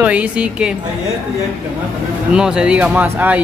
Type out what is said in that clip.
Ahí sí que no se diga más. Ay.